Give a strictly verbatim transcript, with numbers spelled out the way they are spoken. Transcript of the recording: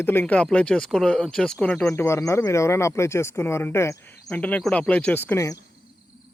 రైతులు ఇంకా అప్లై చేసుకో చేసుకున్నటువంటి వారు ఉన్నారు. మీరు ఎవరైనా అప్లై చేసుకునే వారు ఉంటే వెంటనే కూడా అప్లై చేసుకుని.